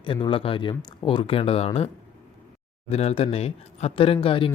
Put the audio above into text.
എന്നുള്ള കാര്യം ഓർക്കേണ്ടതാണ്. അതിനാൽ തന്നെ അത്തരം കാര്യങ്ങൾ.